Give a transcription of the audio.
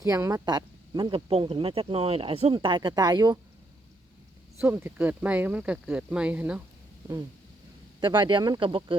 เคียงมาตัด มันก็ปงขึ้นมาจักหน่อยล่ะไอ้ซุ่มตายก็ตายอยู่ ซุ่มที่เกิดใหม่มันก็เกิดใหม่หั้นเนาะ แต่ว่าเดี๋ยวมันก็บ่เกิด